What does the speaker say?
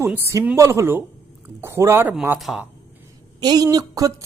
Symbol হলো ঘোড়ার মাথা। এই নক্ষত্র।